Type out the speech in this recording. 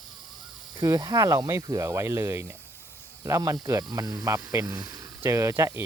คือถ้าเราไม่เผื่อไว้เลยเนี่ย แล้วมันเกิดมันมาเป็นเจอจ้าเอ